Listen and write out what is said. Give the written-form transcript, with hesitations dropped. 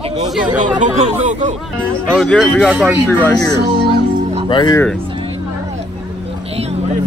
Go, go, go, go, go, go, go. Oh, there, we got across the street right here. Right here.